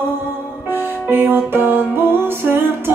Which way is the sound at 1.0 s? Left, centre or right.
Right.